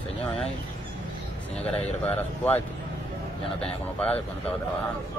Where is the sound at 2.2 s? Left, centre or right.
Centre.